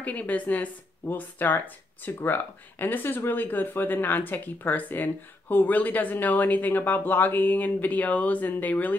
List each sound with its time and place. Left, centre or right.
0.0 s speech: centre